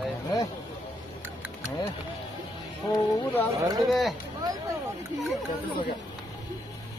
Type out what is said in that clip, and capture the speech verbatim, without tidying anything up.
哎，哎，我我这。